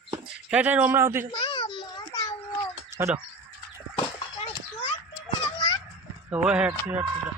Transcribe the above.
હેઠ હેઠ, હમણાં આવતી. હેડો હવે, હેઠ હેઠ.